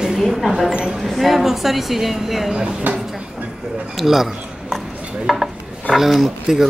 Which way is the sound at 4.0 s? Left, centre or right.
Centre.